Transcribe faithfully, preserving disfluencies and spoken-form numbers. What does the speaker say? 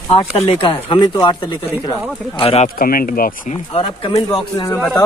आठ तल्ले का है, हमें तो आठ तल्ले का दिख रहा है। और आप कमेंट बॉक्स में और आप कमेंट बॉक्स में हमें बताओ।